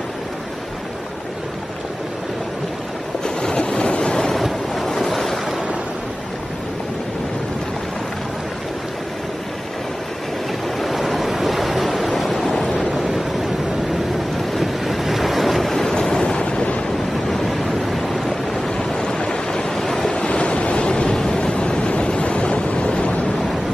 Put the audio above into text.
(no speech)